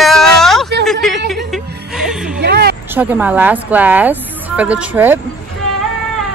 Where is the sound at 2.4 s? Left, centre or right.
Right.